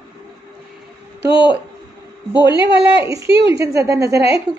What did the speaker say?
तो बोलने वाला इसलिए उलझन ज़्यादा नज़र आया क्योंकि।